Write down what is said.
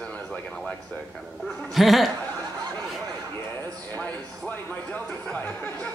As like an Alexa kind of. Yes, my flight, my Delta flight.